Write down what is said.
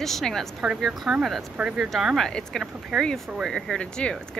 Conditioning, that's part of your karma, that's part of your dharma. It's going to prepare you for what you're here to do. It's